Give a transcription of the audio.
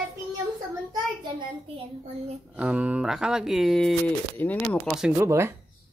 Pinjam sebentar aja nanti handphonenya. Raka lagi ini nih mau closing dulu boleh?